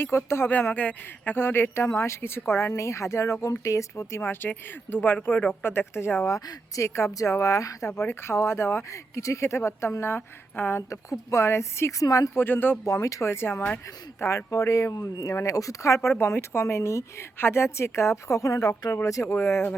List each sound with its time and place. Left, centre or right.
0.0 s speech: left
0.5 s speech: left
4.2 s speech: left
6.3 s speech: left
7.9 s speech: left
10.8 s speech: left
12.0 s speech: left
12.3 s speech: left
12.8 s speech: left